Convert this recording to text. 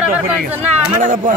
না।